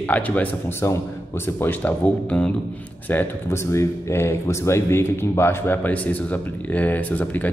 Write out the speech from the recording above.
Ativar essa função, você pode estar voltando, certo? Que você vai ver que aqui embaixo vai aparecer seus aplicativos.